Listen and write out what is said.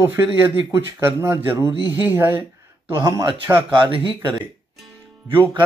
तो फिर यदि कुछ करना जरूरी ही है तो हम अच्छा कार्य ही करें। जो।